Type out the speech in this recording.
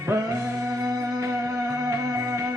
Ba.